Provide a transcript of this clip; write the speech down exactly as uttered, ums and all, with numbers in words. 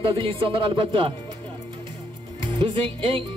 Insonlar albatta bizning eng.